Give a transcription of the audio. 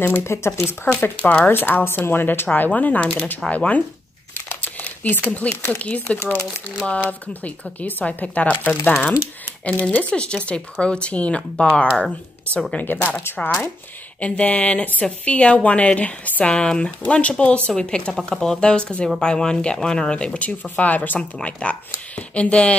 Then we picked up these perfect bars. Allison wanted to try one, and I'm going to try one. These Compleat cookies, the girls love Compleat cookies, so I picked that up for them. And then this is just a protein bar, so we're going to give that a try. And then Sophia wanted some Lunchables, so we picked up a couple of those because they were buy one, get one, or they were 2 for $5 or something like that. And then